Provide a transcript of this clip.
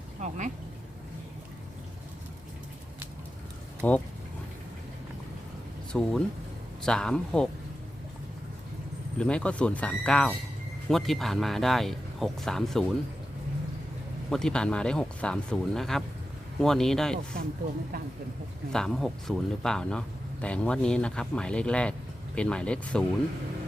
ออกไหม 6036หรือไม่ก็039งวดที่ผ่านมาได้630งวดที่ผ่านมาได้630นะครับ งวดนี้ได้ ออกตามตัวไม่ต่างเป็น6 360หรือเปล่าเนาะแต่งวดนี้นะครับ หมายเลขแรกเป็นหมายเลข0